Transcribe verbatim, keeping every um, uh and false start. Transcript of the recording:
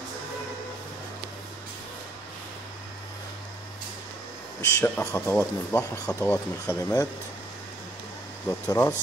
الشقة خطوات من البحر، خطوات من الخدمات. ده التراس.